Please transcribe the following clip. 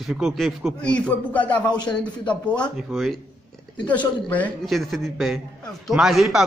Ficou o quê? Ficou puto. E foi por causa da voucher do filho da porra. E foi. E deixou de pé. Deixou de ser de pé. Mas ele pagou.